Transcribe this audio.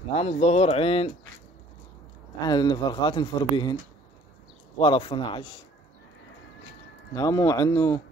نام الظهر عين احنا الفرخات نفر بيهن ورا 12. ناموا عنه.